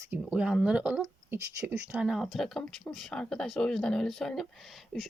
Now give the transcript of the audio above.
Gibi uyanları alın. İç içe 3 tane 6 rakam çıkmış arkadaşlar. O yüzden öyle söyledim. 3,